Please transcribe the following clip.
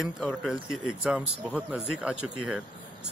10th और 12th की exams बहुत नज़दीक आ चुकी है।